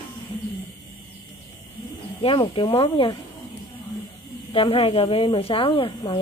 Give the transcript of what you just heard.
Giá 1,1 triệu nha. 120 GB 16 nha, màu.